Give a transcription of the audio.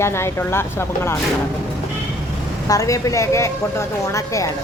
ചെയ്യാനായിട്ടുള്ള ശ്രമങ്ങളാണ് നടക്കുന്നത്. കറിവേപ്പിലയൊക്കെ കൊണ്ടുവന്ന് ഉണക്കയാണ്.